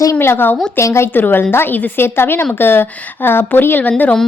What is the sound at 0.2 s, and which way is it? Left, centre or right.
A woman's voice, left.